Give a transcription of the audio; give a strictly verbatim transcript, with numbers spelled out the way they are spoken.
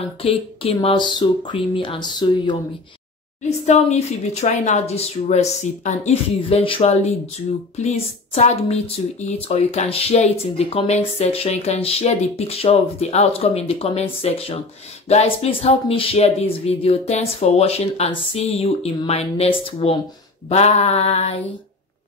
Cake came out so creamy and so yummy. Please tell me if you'll be trying out this recipe, and if you eventually do, please tag me to it, or you can share it in the comment section. You can share the picture of the outcome in the comment section. Guys, please help me share this video. Thanks for watching and see you in my next one. Bye.